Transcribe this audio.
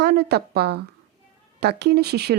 యోహాను తప్ప తక్కిన శిష్యులు.